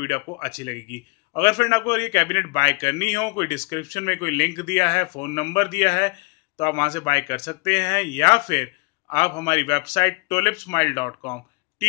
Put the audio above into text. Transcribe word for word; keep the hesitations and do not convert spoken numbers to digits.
Video आपको अच्छी लगेगी। अगर फ्रेंड आपको ये कैबिनेट बाय करनी हो, कोई डिस्क्रिप्शन में कोई लिंक दिया है, फ़ोन नंबर दिया है, तो आप वहां से बाय कर सकते हैं, या फिर आप हमारी website tulip smile dot com T.